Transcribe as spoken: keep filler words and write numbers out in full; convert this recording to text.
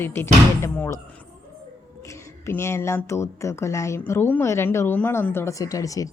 ഇട്ടിട്ടുണ്ട് എന്റെ മോള്. പിന്നെ എല്ലാം തൂത്ത് കൊലായും റൂം രണ്ട് റൂമുകളൊന്ന് തുടച്ചിട്ട് അടിച്ച്.